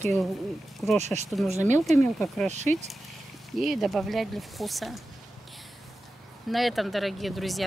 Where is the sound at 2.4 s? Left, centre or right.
Centre.